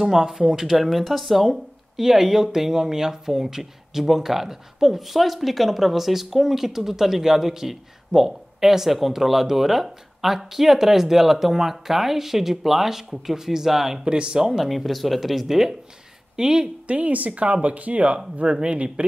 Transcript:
Uma fonte de alimentação e aí eu tenho a minha fonte de bancada. Bom, só explicando para vocês como que tudo está ligado aqui. Bom, essa é a controladora. Aqui atrás dela tem uma caixa de plástico que eu fiz a impressão na minha impressora 3D. E tem esse cabo aqui, ó, vermelho e preto.